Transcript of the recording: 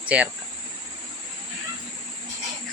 ചേർക്കാം.